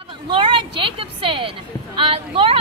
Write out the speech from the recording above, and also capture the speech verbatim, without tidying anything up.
Laura Jacobson. Uh, Laura.